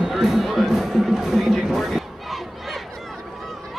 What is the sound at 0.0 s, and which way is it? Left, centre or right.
Music, centre.